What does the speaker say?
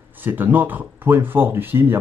C'est un autre point fort du film. Il y a